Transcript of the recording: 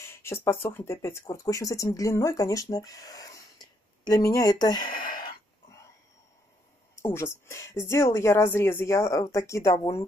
Сейчас подсохнет опять коротко. В общем, с этим длиной, конечно, для меня это ужас. Сделала я разрезы, я такие довольно.